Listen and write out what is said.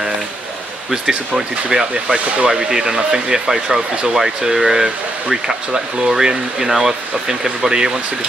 Was disappointed to be out the FA Cup the way we did, and I think the FA Trophy is a way to recapture that glory, and I think everybody here wants to